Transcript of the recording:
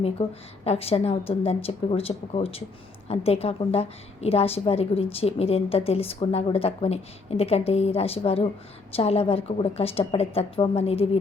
మీకు రక్షణ అవుతుందని చెప్పి కూడా చెప్పుకోవచ్చు. అంతేకాకుండా ఈ రాశి వారి గురించి మీరు ఎంత తెలుసుకున్నా కూడా తక్కువనే. ఎందుకంటే ఈ రాశి వారు చాలా వరకు కూడా కష్టపడే తత్వం అనేది.